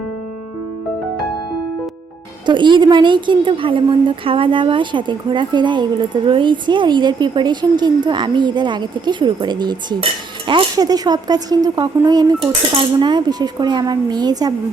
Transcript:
তো ঈদ মানেই কিন্তু ভালো মন্দ খাওয়া দাওয়া, সাথে ঘোরাফেরা, এগুলো তো রয়েইছে। আর ঈদের প্রিপারেশন কিন্তু আমি ঈদের আগে থেকে শুরু করে দিয়েছি। একসাথে সব কাজ কিন্তু কখনোই আমি করতে পারবো না, বিশেষ করে আমার মেয়ে যা।